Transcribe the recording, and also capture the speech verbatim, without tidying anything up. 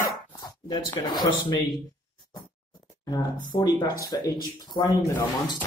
That's gonna cost me uh, forty bucks for each plane that I want.